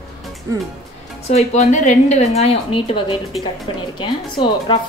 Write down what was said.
So இப்போ வந்து 2 வெங்காயம் நீட்டு வகையில் இப்படி கட் பண்ணியிருக்கேன். So rough.